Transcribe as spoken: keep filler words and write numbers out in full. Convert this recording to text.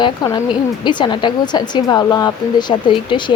এখন আমি বিছানাটা গোছাচ্ছি, ভাবলাম আপনাদের সাথে একটু শেয়ার।